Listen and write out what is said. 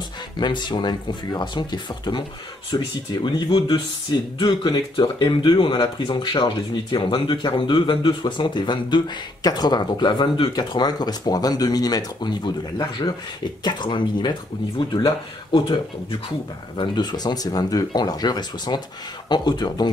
même si on a une configuration qui est fortement sollicitée. Au niveau de ces deux connecteurs M2, on a la prise en charge des unités en 22-42, 22-60 et 22-80. Donc la 22-80 correspond à 22 mm au niveau de la largeur et 80 mm au niveau de la hauteur. Donc du coup, 22-60, c'est 22 en largeur et 60 en hauteur. Donc